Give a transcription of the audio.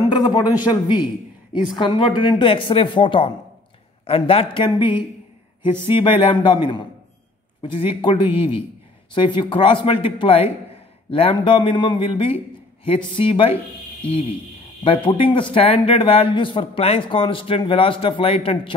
Under the potential V is converted into X-ray photon, and that can be Hc by lambda minimum, which is equal to EV. So if you cross multiply, lambda minimum will be Hc by EV. By putting the standard values for Planck's constant, velocity of light and